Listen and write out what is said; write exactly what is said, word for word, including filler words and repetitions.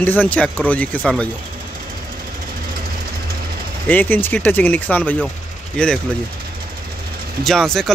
Condition check करो जी किसान भाइयों, एक इंच की टचिंग नहीं किसान भाइयों। ये देख लो जी, जहाँ से।